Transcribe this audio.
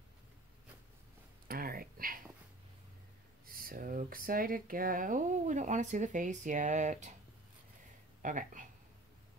All right. So excited, guys. Oh, we don't want to see the face yet. Okay.